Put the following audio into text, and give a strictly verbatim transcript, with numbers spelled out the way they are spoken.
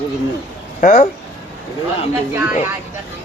হ্যাঁ।